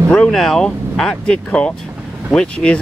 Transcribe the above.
Brunel at Didcot, which is